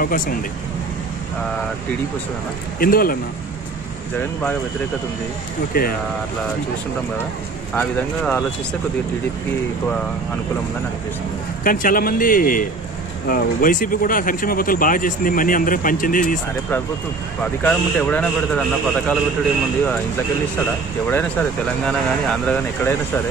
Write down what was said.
అవకాశం ఉంది? టీడీపీ వస్తుందన్న. ఎందువల్లన్నా? జగన్ బాగా వ్యతిరేకత ఉంది. ఓకే. అట్లా చూస్తుంటాం కదా, ఆ విధంగా ఆలోచిస్తే కొద్దిగా టీడీపీకి ఎక్కువ అనుకూలం ఉందని అనిపిస్తుంది. కానీ చాలా మంది వైసీపీ కూడా సంక్షేమ పథకాలు బాగా చేసింది, మనీ అందరికీ పంచింది. అరే ప్రభుత్వం అధికారం ఉంటే ఎవడైనా పెడతాడు అన్న, పథకాలు పెట్టాడు ఏముంది, ఇంట్లోకి వెళ్ళి ఇస్తాడా ఎవడైనా సరే, తెలంగాణ కానీ ఆంధ్ర కానీ ఎక్కడైనా సరే.